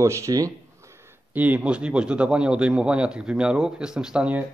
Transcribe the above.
I możliwość dodawania, odejmowania tych wymiarów, jestem w stanie